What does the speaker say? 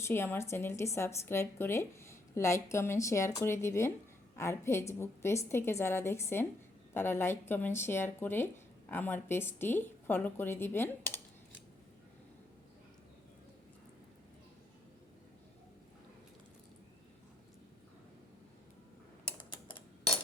অবশ্যই আমার চ্যানেলটি সাবস্ক্রাইব করে like, comment, share করে দিবেন। আর ফেসবুক পেজ থেকে যারা দেখছেন তারা like, comment, share করে আমার পেজটি ফলো করে দিবেন।